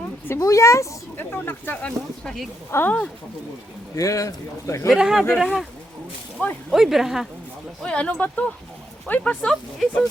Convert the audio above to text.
Sibuyas. Ito nak sa ano, sahig. Ah, Yeah. biraha, biraha. Uy, biraha. Uy, ano ba to? Uy, pasok! Isus.